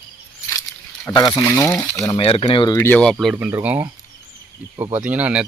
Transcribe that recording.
அட்டகாசம் பண்ணும். அதை நம்ம ஏற்கனவே ஒரு வீடியோவாக அப்லோட் பண்ணிருக்கோம். இப்போ பார்த்தீங்கன்னா.